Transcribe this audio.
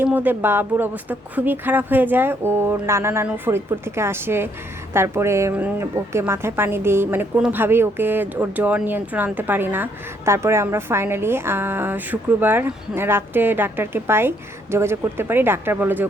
এর মধ্যে বাবুর অবস্থা খুবই খারাপ হয়ে যায়। ও নানা নানু ফরিদপুর থেকে আসে, তারপরে ওকে মাথায় পানি দিই, মানে কোনোভাবেই ওকে ওর জ্বর নিয়ন্ত্রণ আনতে পারি না। তারপরে আমরা ফাইনালি শুক্রবার রাত্রে ডাক্তারকে পাই, যোগাযোগ করতে পারি। ডাক্তার বলে যে।